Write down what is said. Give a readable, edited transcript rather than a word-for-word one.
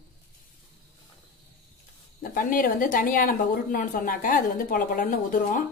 இந்த பன்னீரை வந்து தனியாக நம்ம உருட்டணும்னு சொன்னாக்கா அது வந்து பொல பொலன்னு உதிரும்.